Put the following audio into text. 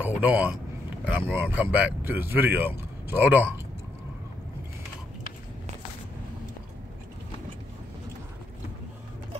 Hold on, and I'm going to come back to this video. So hold on.